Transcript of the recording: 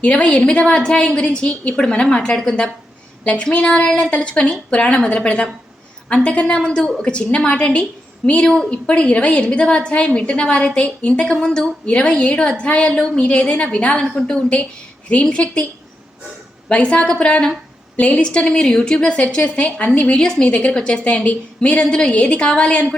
28వ అధ్యాయం గురించి ఇప్పుడు మనం మాట్లాడుకుందాం. లక్ష్మీనారాయణను తలుచుకొని పురాణం మొదలు పెడదాం. అంతకన్నా ముందు ఒక చిన్న మాట అండి. మీరు ఇప్పుడు 28వ అధ్యాయం వింటున్న వారైతే ఇంతకుముందు 27 అధ్యాయాల్లో మీరు ఏదైనా వినాలనుకుంటూ ఉంటే హ్రీం శక్తి వైశాఖ పురాణం ప్లేలిస్ట్ అని మీరు యూట్యూబ్లో సెర్చ్ చేస్తే అన్ని వీడియోస్ మీ దగ్గరకు వచ్చేస్తాయండి. మీరు అందులో ఏది కావాలి అనుకుంటే.